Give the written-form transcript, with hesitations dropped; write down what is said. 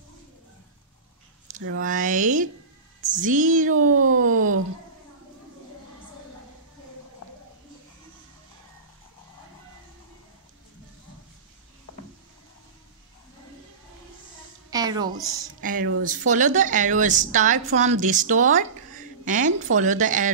Write 0. Arrows. Arrows. Follow the arrows. Start from this dot and follow the arrow.